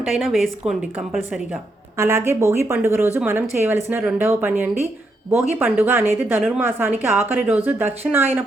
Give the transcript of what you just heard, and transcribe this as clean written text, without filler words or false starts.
అయినా వేసుకోండి కంపల్సరీగా. అలాగే భోగి పండుగ రోజు మనం చేయవలసిన రెండవ పని అండి. భోగి పండుగ అనేది ధనుర్మాసానికి ఆఖరి రోజు దక్షిణాయన.